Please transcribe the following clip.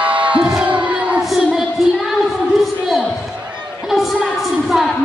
De Gelderlandse met Dynamo van Doesburg. En als laatste de vaart.